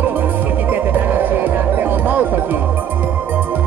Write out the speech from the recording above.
生きてて楽しいなって思う時。